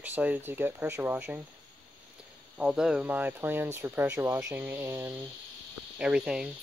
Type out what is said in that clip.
Excited to get pressure washing. Although my plans for pressure washing and everything.